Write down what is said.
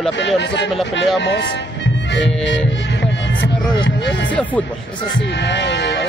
La pelea, nosotros me la peleamos. Bueno, son errores, ¿no? Es así el fútbol, es así, ¿no? A